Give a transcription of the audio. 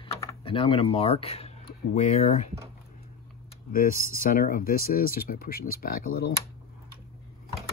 And now I'm going to mark where this center of this is just by pushing this back a little.